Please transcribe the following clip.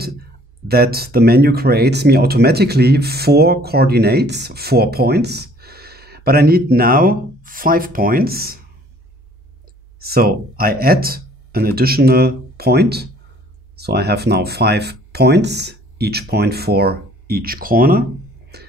That the menu creates me automatically 4 coordinates, 4 points, but I need now 5 points. So I add an additional point. So I have now 5 points, each point for each corner.